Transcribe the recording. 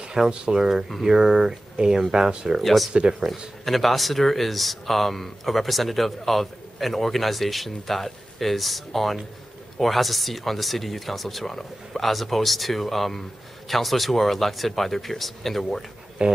Councillor, you're a ambassador. Yes. What's the difference? An ambassador is a representative of an organization that is on or has a seat on the City Youth Council of Toronto, as opposed to councillors who are elected by their peers in their ward.